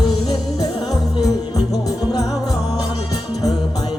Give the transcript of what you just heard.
เห็นดาวลีพี่คงต้องร้าวร้อน เธอไป